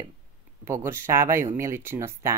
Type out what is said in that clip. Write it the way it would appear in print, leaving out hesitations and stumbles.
Pogoršavaju Miličino stanje.